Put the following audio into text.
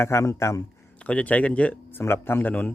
ราคามันต่ำเขาจะใช้กันเยอะสำหรับทำถนน